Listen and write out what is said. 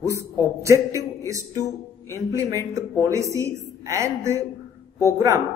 whose objective is to implement the policies and the program.